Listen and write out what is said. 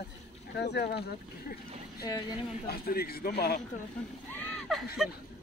Kam si avansat? Ja nemám telefon. Asterix doma. Telefon.